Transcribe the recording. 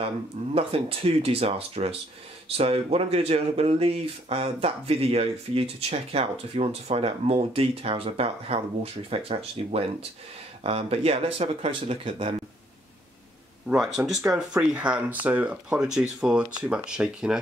Nothing too disastrous. So what I'm going to do is I'm going to leave that video for you to check out if you want to find out more details about how the water effects actually went. But yeah, let's have a closer look at them. Right, so I'm just going freehand, so apologies for too much shakiness.